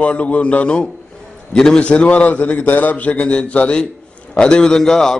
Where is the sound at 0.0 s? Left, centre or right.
Left.